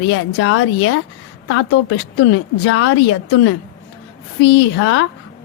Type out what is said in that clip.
ஜாரிய தாத்தோ பெஷ்துன்னு ஜாரியத்துன்னு ஃபீஹா.